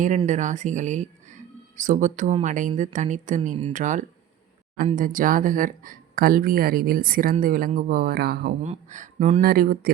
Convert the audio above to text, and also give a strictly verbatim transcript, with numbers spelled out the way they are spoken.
பன்னிரண்டு ராசிகளில் சுபத்துவம் அடைந்து தனித்து நின்றால் அந்த ஜாதகர் கல்வி அறிவில் சிறந்து விளங்குபவராகவும் நுண்ணறிவு.